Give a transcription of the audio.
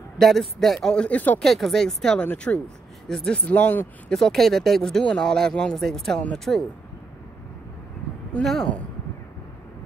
That is that. Oh, it's okay because they was telling the truth. It's just as long. It's okay that they was doing all that as long as they was telling the truth. No.